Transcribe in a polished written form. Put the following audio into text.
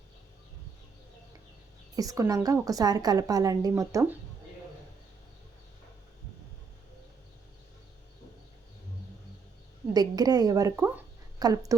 వేసుకున్నాక ఒకసారి కలపాలండి మొత్తం. దగ్గర అయ్యే వరకు కలుపుతూ.